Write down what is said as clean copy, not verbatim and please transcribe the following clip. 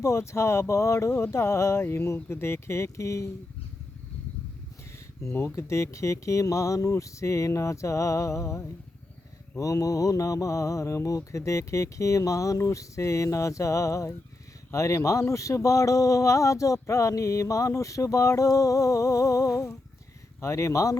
বোঝা বড় দায়, মুখ দেখে কি, মুখ দেখে কি মানুষ চেনা যায়? ও মন আমার, মুখ দেখে কি মানুষ চেনা যায়? আরে মানুষ বড় আজ প্রাণী, মানুষ বড়, আরে মানুষ।